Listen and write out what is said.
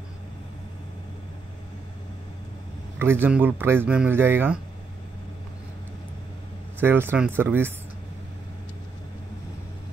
Reasonable price में मिल जाएगा। Sales and service.